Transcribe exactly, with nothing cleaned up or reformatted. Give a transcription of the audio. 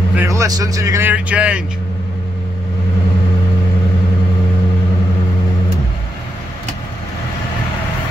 So you listen, see if you can hear it change.